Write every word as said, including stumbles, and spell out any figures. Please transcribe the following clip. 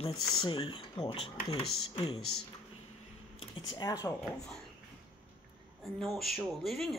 Let's see what this is. It's out of North Shore Living.